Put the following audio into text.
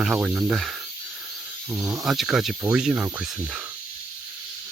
하고 있는데 아직까지 보이진 않고 있습니다.